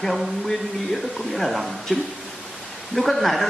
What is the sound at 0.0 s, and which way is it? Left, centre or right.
Speech, centre.